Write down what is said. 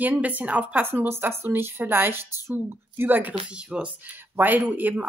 Hier ein bisschen aufpassen musst, dass du nicht vielleicht zu übergriffig wirst, weil du eben